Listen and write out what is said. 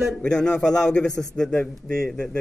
We don't know if Allah will give us the